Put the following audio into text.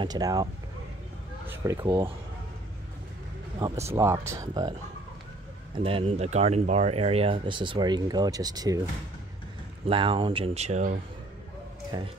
Rent it out. It's pretty cool. Oh, it's locked, but. And then the garden bar area. This is where you can go just to lounge and chill. Okay.